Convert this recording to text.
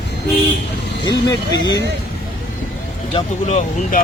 হেলমেটবিহীন যতগুলো হুন্ডা।